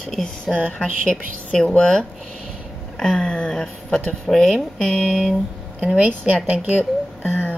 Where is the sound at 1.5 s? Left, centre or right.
Centre.